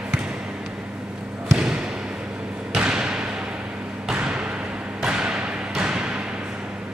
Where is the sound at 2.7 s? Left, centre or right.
Centre.